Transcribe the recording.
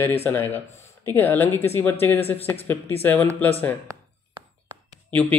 Variation आएगा, ठीक है। हालांकि किसी बच्चे के जैसे 657 प्लस हैं यूपी।